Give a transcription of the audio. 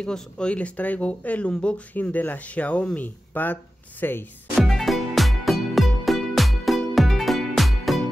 Amigos, hoy les traigo el unboxing de la Xiaomi Pad 6.